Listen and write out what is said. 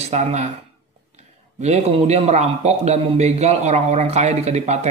Istana. Beliau kemudian merampok dan membegal orang-orang kaya di Kadipaten.